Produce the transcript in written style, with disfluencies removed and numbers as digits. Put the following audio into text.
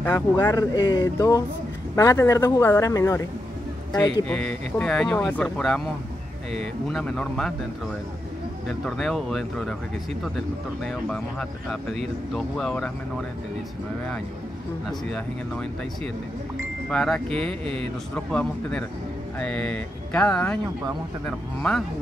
A jugar dos, van a tener dos jugadoras menores cada equipo. Este año incorporamos una menor más dentro del torneo o dentro de los requisitos del torneo. Vamos a pedir dos jugadoras menores de 19 años, nacidas en el 97, para que nosotros podamos tener, cada año podamos tener más.